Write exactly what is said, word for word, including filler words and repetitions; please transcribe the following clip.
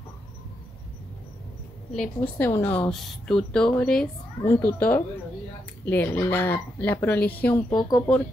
Le puse unos tutores, un tutor, le, la, la prolijé un poco porque